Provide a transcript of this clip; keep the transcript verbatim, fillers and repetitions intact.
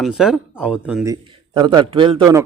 Answer అవుతుంది. తర్వాత ట్వెల్వ్తో.